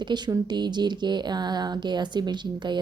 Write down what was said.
ಅದಕ್ಕೆ ಶುಂಠಿ, ಜೀರಿಗೆ, ಹಾಗೆ ಹಸಿಮೆಣ್ಸಿನ್ಕಾಯಿ.